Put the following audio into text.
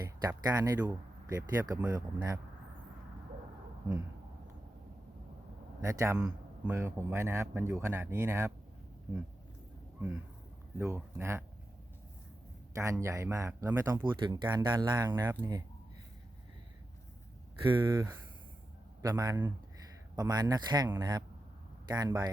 จับก้านให้ดูเปรียบเทียบกับมือผมนะครับ และจำมือผมไว้นะครับ มันอยู่ขนาดนี้นะครับ ดูนะฮะ ก้านใหญ่มากแล้วไม่ต้องพูดถึงก้านด้านล่างนะครับนี่ คือ ประมาณหน้าแข้งนะครับ ก้านใบ